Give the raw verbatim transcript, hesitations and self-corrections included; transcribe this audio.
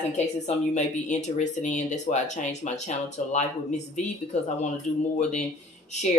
In case it's something you may be interested in, that's why I changed my channel to Life with Miss V, because I want to do more than share.